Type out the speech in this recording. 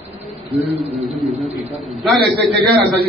Dans les secrétaires.